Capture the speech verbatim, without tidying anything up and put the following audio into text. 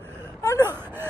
Aduh.